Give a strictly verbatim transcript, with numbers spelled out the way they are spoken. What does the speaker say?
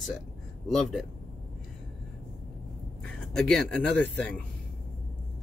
Set. Loved it. Again, another thing.